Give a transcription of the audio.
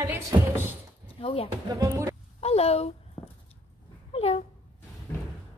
Naar Lisse moest. Oh ja. Dat mijn moeder. Hallo. Hallo.